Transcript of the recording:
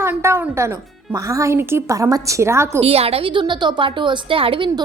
అంటా ఉంటాను. మా ఆయనకి పరమ చిరాకు. ఈ అడవి దున్నతో పాటు వస్తే అడవిని.